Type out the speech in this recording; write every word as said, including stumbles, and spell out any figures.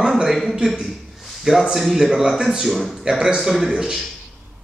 Andrei punto it. Grazie mille per l'attenzione e a presto, arrivederci.